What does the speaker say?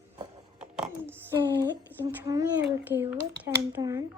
이제 좀 정리해볼게요. 다음 동안.